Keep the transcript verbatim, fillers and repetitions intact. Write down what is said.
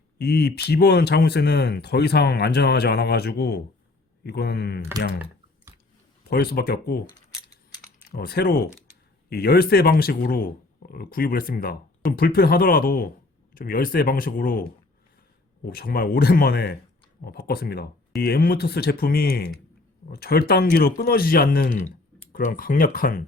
이 비번 자물쇠는 더 이상 안전하지 않아 가지고 이거는 그냥 버릴 수밖에 없고 어, 새로 이 열쇠 방식으로 어, 구입을 했습니다. 좀 불편하더라도 좀 열쇠 방식으로 정말 오랜만에 어, 바꿨습니다. 이 엠모터스 제품이 절단기로 끊어지지 않는 그런 강력한.